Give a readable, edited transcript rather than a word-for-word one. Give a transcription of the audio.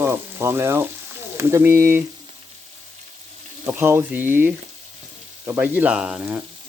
ก็พร้อมแล้ว มันจะมี กะเพราสี กับใบยี่หร่านะฮะ